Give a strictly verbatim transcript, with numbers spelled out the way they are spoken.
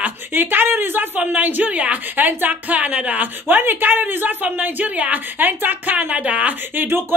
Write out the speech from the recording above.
He carry result from Nigeria, enter Canada. When he carry result from Nigeria, enter Canada, he do.